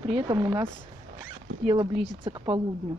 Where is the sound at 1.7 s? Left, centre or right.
Centre.